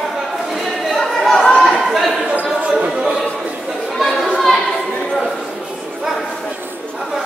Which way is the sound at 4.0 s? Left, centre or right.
Centre.